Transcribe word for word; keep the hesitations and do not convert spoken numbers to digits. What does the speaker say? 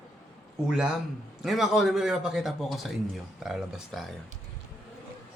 Ulam. Ngayon mga kauli, may ipapakita po ako sa inyo. Tara, labas tayo.